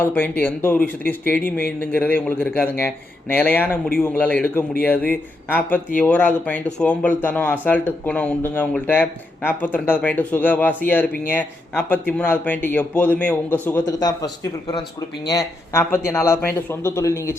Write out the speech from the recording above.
Point, எந்த ஒரு விஷயத்துலையும் ஸ்டெடி மைண்டுங்கிறதே உங்களுக்கு இருக்காதுங்க. நிலையான முடிவு உங்களால் எடுக்க முடியாது. 41வது பாயிண்ட், சோம்பல்தனம், அசால்ட்டு குணம் உண்டுங்க உங்கள்கிட்ட. 42வது பாயிண்ட், சுகவாசியாக இருப்பீங்க. 43வது பாயிண்ட், எப்போதுமே உங்கள் சுகத்துக்கு தான் ஃபஸ்ட்டு ப்ரிஃபரன்ஸ் கொடுப்பீங்க. 44வது பாயிண்ட், சொந்த தொழில் நீங்கள்.